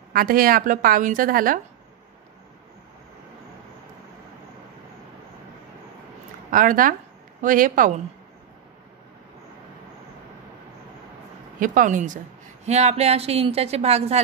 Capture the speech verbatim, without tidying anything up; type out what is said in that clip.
आता हे आपलं पाव इंच झालं, अर्धा व हे पाऊण, हे पाऊण इंच, हे आपले असे इंचाचे भाग झाले.